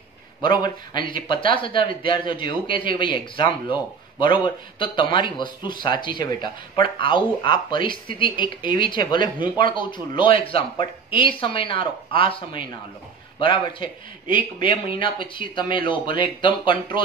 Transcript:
બરોબર? અને જે 50,000 વિદ્યાર્થીઓ જે એવું કહે છે કે ભાઈ એક્ઝામ લો, બરોબર, તો તમારી વસ્તુ સાચી છે બેટા, પણ આવું આ પરિસ્થિતિ એક એવી છે, ભલે હું પણ કહું છું લો એક્ઝામ, પણ એ સમય ના લો, આ સમય ના લો, બરાબર છે? 1-2 મહિના પછી તમે લો, ભલે એકદમ કંટ્રોલ.